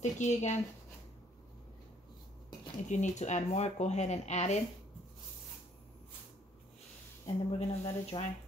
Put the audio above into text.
Sticky again. If you need to add more, go ahead and add it. And then we're gonna let it dry.